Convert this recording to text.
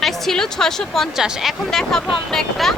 Price ছিল 650। এখন দেখাবো আমরা একটা।